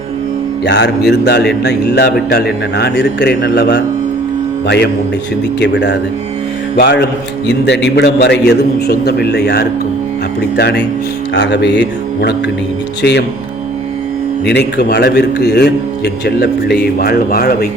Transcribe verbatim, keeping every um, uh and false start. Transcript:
யாரும் இருந்தால் என்ன, இல்லாவிட்டால் என்ன, நான் இருக்கிறேன் அல்லவா? பயம் உன்னை சிந்திக்க விடாது. வாழும் இந்த நிமிடம் வரை எதுவும் சொந்தமில்லை யாருக்கும், அப்படித்தானே? ஆகவே உனக்கு நீ நிச்சயம் நினைக்கும் அளவிற்கு என் செல்ல பிள்ளையை வாழ வாழ வை.